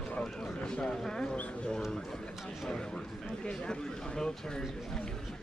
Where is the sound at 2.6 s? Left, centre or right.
Centre.